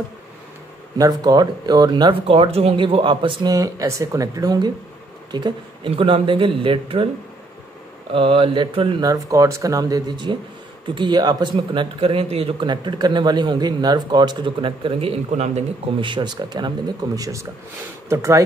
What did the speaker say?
Nerve cord, और nerve cord जो होंगे वो आपस में ऐसे कनेक्टेड होंगे, ठीक है। इनको नाम देंगे lateral nerve cords का नाम दे दीजिए, क्योंकि ये आपस में कनेक्ट कर रहे हैं, तो ये जो कनेक्टेड करने वाले होंगे नर्व कॉर्ड्स को जो कनेक्ट करेंगे इनको नाम देंगे कोमिशर्स का। क्या नाम देंगे? कोमिशर्स का। तो ट्राई।